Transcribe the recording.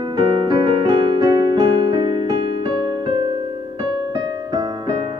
(no speech)